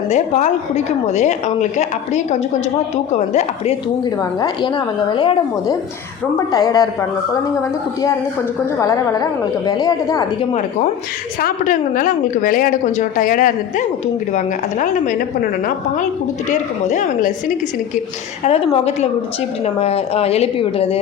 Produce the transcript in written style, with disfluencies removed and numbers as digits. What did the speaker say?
வந்து பால் குடிக்கும் போதே அவங்களுக்கு அப்படியே கொஞ்சம் கொஞ்சமாக தூக்கம் வந்து அப்படியே தூங்கிடுவாங்க. ஏன்னா அவங்க விளையாடும் போது ரொம்ப டயர்டாக இருப்பாங்க. குழந்தைங்க வந்து குட்டியாக இருந்து கொஞ்சம் கொஞ்சம் வளர வளர அவங்களுக்கு விளையாட்டு தான் அதிகமாக இருக்கும். சாப்பிட்றதுனால அவங்களுக்கு விளையாட கொஞ்சம் டயர்டாக இருந்துட்டு அவங்க தூங்கிடுவாங்க. அதனால் நம்ம என்ன பண்ணணும்னா, பால் கொடுத்துட்டே இருக்கும்போது அவங்கள சிணுக்கி சிணுக்கி, அதாவது முகத்தில் பிடிச்சி இப்படி நம்ம எழுப்பி விடுறது.